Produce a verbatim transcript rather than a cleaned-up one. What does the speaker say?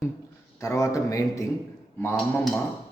తర్వాత main thing, మా అమ్మమ్మ.